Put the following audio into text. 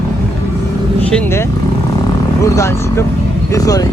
Şimdi buradan çıkıp bir sonraki